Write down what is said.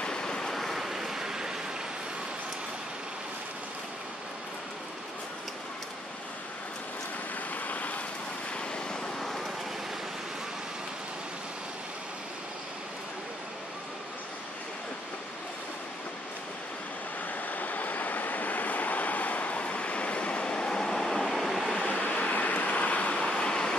(no speech)